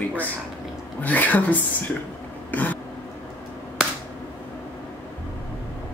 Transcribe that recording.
Were happening. When it comes to.